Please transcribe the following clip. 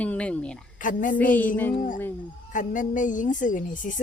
411 นี่นะ คันแม่นแม่หญิง 411 คันแม่นแม่หญิงซื้อนี่สิ